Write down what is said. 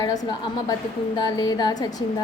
అసలు అమ్మ బతికుందా లేదా, చచ్చిందా?